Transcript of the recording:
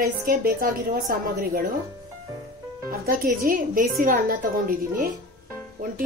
ರೈಸ್ಗೆ ಬೇಕಾಗಿರುವ ಸಾಮಗ್ರಿಗಳು: ಅರ್ಧ ಕೆಜಿ ಬೇಯಿಸಿರೋ ಅನ್ನ ತಗೊಂಡಿದ್ದೀನಿ, 1 ಟೀ.